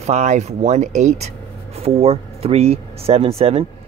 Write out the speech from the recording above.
518-4377.